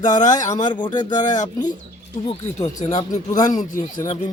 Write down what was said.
দ্বারায়, আমার ভোটের দ্বারায় আপনি উপকৃত হচ্ছেন, আপনি প্রধানমন্ত্রী হচ্ছেন, আপনি।